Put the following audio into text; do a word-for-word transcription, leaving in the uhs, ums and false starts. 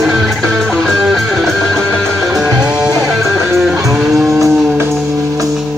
(no speech)